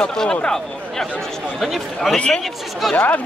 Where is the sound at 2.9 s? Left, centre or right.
Left.